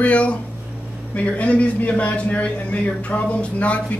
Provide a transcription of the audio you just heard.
Real, may your enemies be imaginary, and may your problems not be.